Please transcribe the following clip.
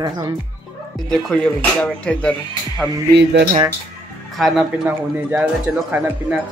हम देखो ये भैया बैठे इधर, हम भी इधर हैं। खाना पीना होने जा रहा है, चलो खाना पीना।